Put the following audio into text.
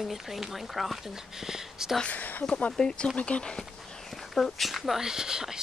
Is playing Minecraft and stuff. I've got my boots on again. Birch, but I